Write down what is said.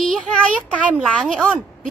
ហើយកែមឡើងឯអូន។